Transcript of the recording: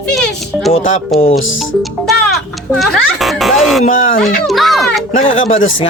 Fish. O, tapos? Da. Dai man. No. Nakakabados nga.